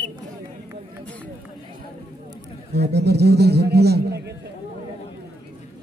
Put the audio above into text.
Number जोड्दै झुमखोला।